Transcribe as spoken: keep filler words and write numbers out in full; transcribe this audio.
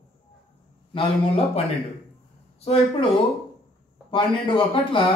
నాలుగు మూడుల పన్నెండు. సో ఇప్పుడు పన్నెండు ఒకట్ల.